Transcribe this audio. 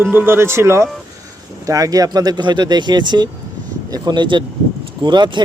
ধরেছিল, এটা আগে আপনাদেরকে হয়তো দেখিয়েছি। এখন এই যে গোড়া থেকে।